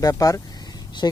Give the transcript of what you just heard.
ব্যাপার।